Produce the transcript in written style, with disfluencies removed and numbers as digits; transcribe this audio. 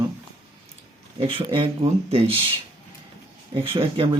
101 গুণ 23, 101কে আমরা।